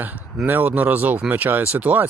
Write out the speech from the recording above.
Неодноразово вмічаю ситуацію.